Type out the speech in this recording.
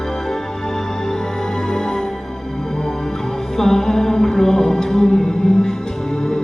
มองขอบฟ้าครอบทุ่งทิว